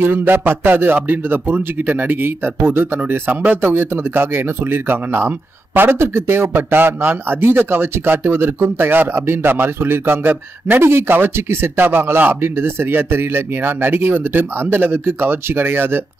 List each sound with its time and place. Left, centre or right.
0.0 s speech: right